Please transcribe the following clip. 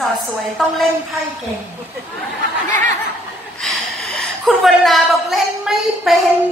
อดสวยต้องเล่นไพ่เก่ง คุณวรรณาบอกเล่นไม่เป็น